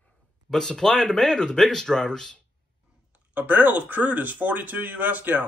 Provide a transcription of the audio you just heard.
But supply and demand are the biggest drivers. A barrel of crude is 42 US gallons.